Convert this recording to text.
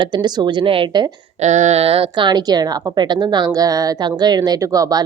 സൂചനയായിട്ട് കാണിക്കുകയാണ്. അപ്പോൾ പെട്ടെന്ന് തങ്ക എഴുന്നേറ്റ് ഗോപാല.